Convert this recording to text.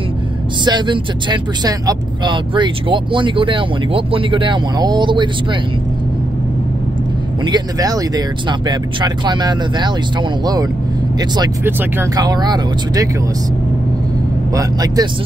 7 to 10% up grades. You go up one, you go down one. You go up one, you go down one, all the way to Scranton. When you get in the valley there, it's not bad, but try to climb out of the valleys towing a load. It's like you're in Colorado. It's ridiculous. But like this.